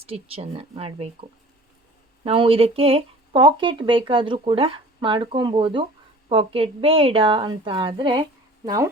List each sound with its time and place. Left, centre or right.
0.0 s speech: right
2.2 s speech: right